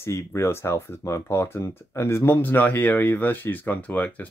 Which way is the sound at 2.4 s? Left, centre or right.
Left.